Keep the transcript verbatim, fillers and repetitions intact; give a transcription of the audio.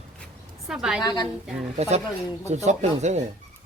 สบายดีจ้ะ ไปซับ เบิ่ง สุดซับปิ้งซะนี่